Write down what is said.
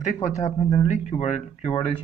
होता है अपना जनरली क्यूबॉइडल।